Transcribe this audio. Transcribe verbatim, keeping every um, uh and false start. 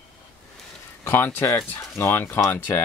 Contact, non-contact.